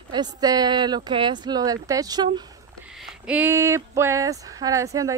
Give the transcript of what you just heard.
Lo que es lo del techo. Y pues agradeciendo.